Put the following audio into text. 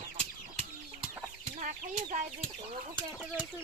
না খাইয়ে যায় দেখো, ওকে পেটে রয়েছে।